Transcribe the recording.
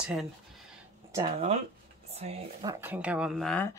Tin down, so that can go on there.